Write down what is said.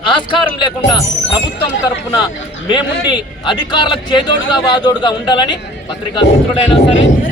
ఆస్కారం లేకుండా ప్రభుత్వం తరఫున మేముండి అధికారులకు చేదోడుగా వాదోడుగా ఉండాలని పత్రికా మిత్రులైనా సరే,